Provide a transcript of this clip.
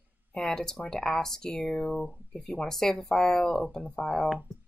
And it's going to ask you if you want to save the file, open the file.